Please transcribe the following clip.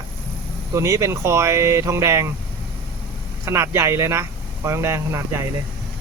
ตัวนี้เป็นคอยทองแดง ขนาดใหญ่เลยนะ คอยทองแดงขนาดใหญ่เลย